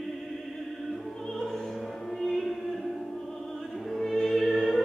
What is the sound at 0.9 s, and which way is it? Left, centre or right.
Music, centre.